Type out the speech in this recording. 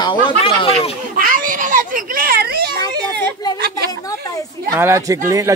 Otra vez. ¡Ah, mira la chiclilla arriba! La que a simple vista se nota decir. A la chiclín, la